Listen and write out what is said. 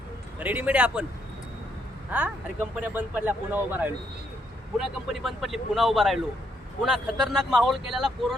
Readymade आहे आपण. हा, अरे कंपन्या बंद पडल्या, पुन्हा उभा राहिलो. पुन्हा कंपनी बंद पडली, पुन्हा उभा राहिलो. पुन्हा खतरनाक माहोल केलेला कोरोना.